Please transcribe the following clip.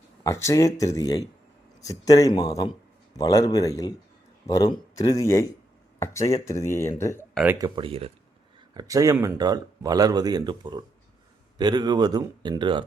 அட்சய திருதியை சித்திரை மாதம் வளர்பிறையில் வரும் திருதியை அட்சய திருதியை என்று அழைக்கப்படுகிறது. அட்சயம் என்றால் வளர்வது என்று பொருள், பெருகுவதும் என்று அர்த்தம்.